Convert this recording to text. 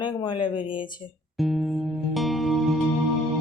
অনেক ময়লা বেরিয়েছে।